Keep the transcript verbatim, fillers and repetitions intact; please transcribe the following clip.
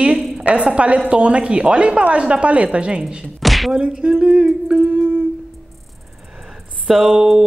E essa paletona aqui. Olha a embalagem da paleta, gente. Olha que lindo. So...